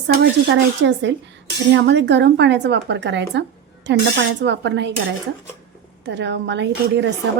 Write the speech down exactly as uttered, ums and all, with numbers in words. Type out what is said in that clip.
रस्सा भाजी करायची असेल तर ह्यामध्ये गरम पाण्याचा वापर करायचा, थंड पाण्याचा वापर नाही करायचा. तर मला ही थोडी रस्सा.